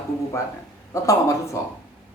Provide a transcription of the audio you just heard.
ปุ๊บปุ๊บปั๊บเนี่ยเราต้องเอามาทดสอบ